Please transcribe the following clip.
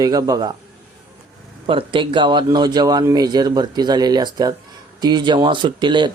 का बघा. प्रत्येक गावात नौजवान मेजर भरती झालेले असतात. ती जेव्हा सुट्टीला येतात.